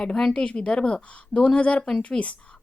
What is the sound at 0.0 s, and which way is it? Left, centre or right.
A woman's voice, centre.